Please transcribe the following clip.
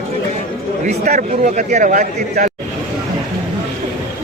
વિસ્તારપૂર્વક અત્યારે વાતચીત ચાલે.